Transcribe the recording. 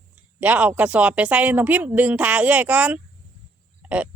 เดี๋ยวเอากระสอบไปใส่น้องพิมพ์ดึงทาเอื้อยก่อน เออ